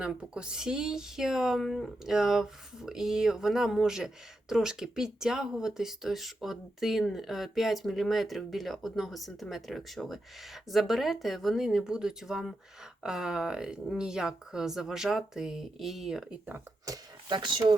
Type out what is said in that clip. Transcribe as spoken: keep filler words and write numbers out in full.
По косій, і вона може трошки підтягуватись, тож один, п'ять міліметрів біля одного сантиметра, якщо ви заберете, вони не будуть вам ніяк заважати і, і так. Так що.